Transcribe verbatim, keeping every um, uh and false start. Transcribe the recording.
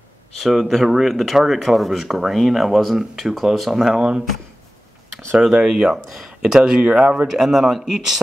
So the, the target color was green. I wasn't too close on that one. So there you go. It tells you your average, and then on each